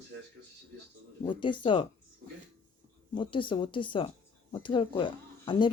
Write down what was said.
못됐어. 못됐어, 못됐어. 어떡할 거야? 안 내려.